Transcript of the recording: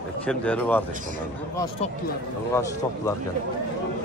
Кемдери бар дейт мындан. Ургаачы токтулар. Ургаачы токтулар экен.